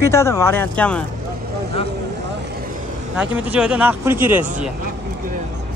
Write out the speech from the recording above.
Ketadimi variantgami? Dokumentni joyida naqd pul kerak sizga.